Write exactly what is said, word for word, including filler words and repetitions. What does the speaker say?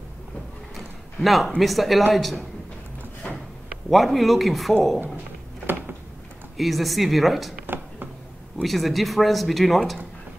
Now, Mister Elijah, what we're looking for is the C V, right? Which is the difference between what?